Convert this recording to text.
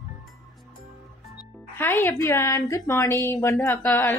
Hi everyone, good morning বন্ধুসকল।